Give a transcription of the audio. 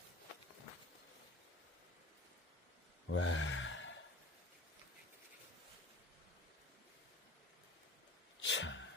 와. 참.